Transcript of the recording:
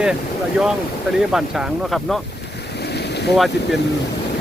ระยองทะเลบ้านฉางเนาะครับเนาะ บ่ว่าสิเป็น